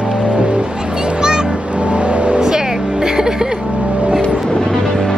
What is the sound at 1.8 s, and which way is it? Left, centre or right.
Vehicle, right.